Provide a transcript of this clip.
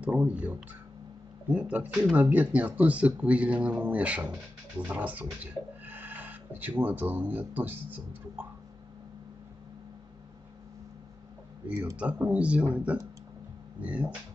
Ctrl-J. Нет, активный объект не относится к выделенным мешам. Здравствуйте. Почему это он не относится вдруг? И вот так он не сделает, да? Нет.